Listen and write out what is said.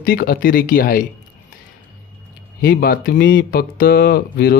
अतिरेकी आहे. ही बातमी फक्त विरोधी.